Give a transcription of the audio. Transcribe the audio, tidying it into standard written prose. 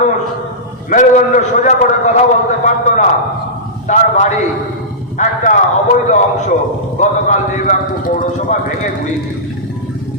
মানুষ মেরুদণ্ড সোজা করে কথা বলতে পারত না, তার বাড়ি একটা অবৈধ অংশ গতকাল নির্বাক পৌরসভা ভেঙে গুড়িয়ে দিয়েছে।